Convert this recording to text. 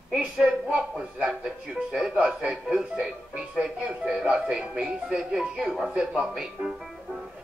He said, what was that that you said? I said, who said? He said, you said. I said, me. He said, yes, you. I said, not me.